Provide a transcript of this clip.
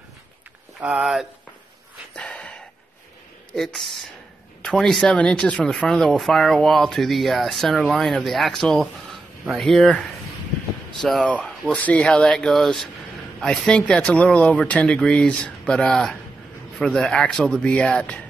It's 27 inches from the front of the firewall to the center line of the axle right here. So we'll see how that goes. I think that's a little over 10 degrees, but for the axle to be at.